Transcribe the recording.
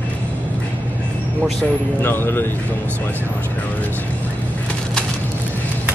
More sodium. No, literally, it's almost twice as much calories.